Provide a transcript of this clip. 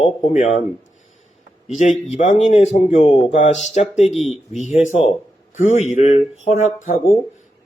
보면 이제 이방인의 선교가 시작되기 위해서 그 일을 허락하고